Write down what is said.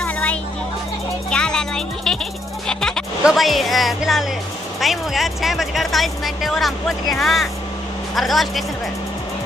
हलवाई जी, क्या हाल है हलवाई जी? तो भाई फिलहाल टाइम हो गया 6:48 और हम पहुंच गए हाँ हरिद्वार स्टेशन पर।